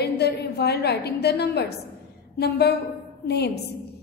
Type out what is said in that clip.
While writing the numbers, number names.